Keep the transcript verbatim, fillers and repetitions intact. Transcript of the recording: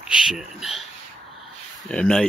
Action. A nice.